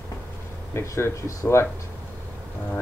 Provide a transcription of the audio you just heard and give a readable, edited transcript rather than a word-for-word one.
Make sure that you select